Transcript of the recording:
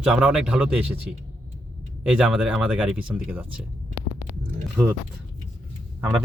আমরা অনেক ঢালুতে এসেছি। এই যে আমাদের গাড়ি পিছন দিকে যাচ্ছে। ভূত। আমরা।